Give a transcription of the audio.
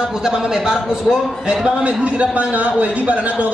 Pʋʋsa bãmba me bark wʋsgo tɩ bãmba me nigda pãnga wa yi bala na tõog.